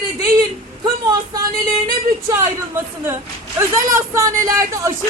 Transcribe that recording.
Değil, kamu hastanelerine bütçe ayrılmasını, özel hastanelerde aşırı